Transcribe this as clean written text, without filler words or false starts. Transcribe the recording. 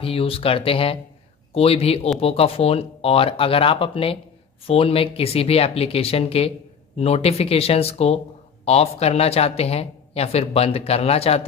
भी यूज़ करते हैं कोई भी ओप्पो का फ़ोन और अगर आप अपने फ़ोन में किसी भी एप्लीकेशन के नोटिफिकेशंस को ऑफ़ करना चाहते हैं या फिर बंद करना चाहते।